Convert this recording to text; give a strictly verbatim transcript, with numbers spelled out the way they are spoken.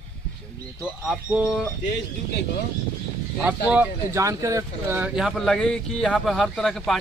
चलिए, तो आपको आपको जानकर यहाँ पर लगेगा कि यहाँ पर हर तरह के पार्टी।